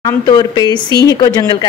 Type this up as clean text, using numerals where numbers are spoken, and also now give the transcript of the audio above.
आमतौर पे सिंह को जंगल का